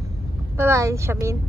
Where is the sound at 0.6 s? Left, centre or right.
Centre.